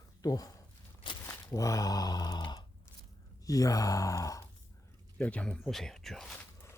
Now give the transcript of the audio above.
또 와, 이야, 여기 한번 보세요. 쭉.